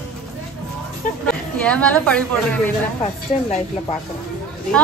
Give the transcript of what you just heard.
என் மேல பழி போடுறேன். இதை நான் ஃபஸ்ட் டைம் லைஃப்பில் பார்க்குறேன்.